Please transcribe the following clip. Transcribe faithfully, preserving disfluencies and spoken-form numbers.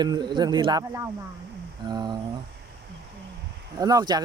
เป็นเรื่องลี้ลับ เขาเล่ามา อ๋อ แล้วนอกจาก